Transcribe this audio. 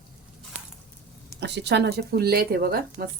असे छान असे फुलले आहेत हे बघा मस्त.